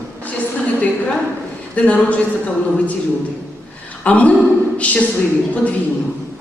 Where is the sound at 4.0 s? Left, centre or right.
Left.